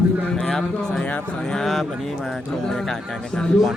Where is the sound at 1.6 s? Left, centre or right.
Centre.